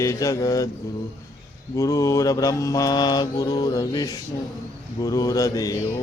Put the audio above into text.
जगद्गुरु. गुरुर्ब्रह्मा गुरुर्विष्णू गुरुर्देव.